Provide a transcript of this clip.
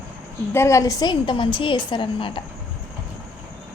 ఇద్దరు కలిస్తే ఇంత మంచిగా చేస్తారనమాట.